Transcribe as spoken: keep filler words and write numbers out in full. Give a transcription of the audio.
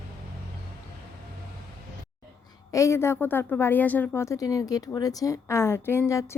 এই যে দেখো, তারপর বাড়ি আসার পথে ট্রেনের গেট পড়েছে আর ট্রেন যাচ্ছে।